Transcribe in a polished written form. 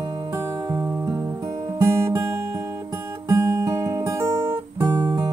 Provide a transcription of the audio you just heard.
(no speech)